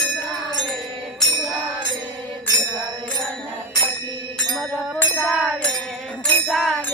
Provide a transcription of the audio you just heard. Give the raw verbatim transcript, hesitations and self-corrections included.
मग पुजावे पुजावे.